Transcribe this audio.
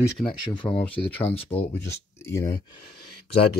Loose connection from obviously the transport. We just, you know, because I had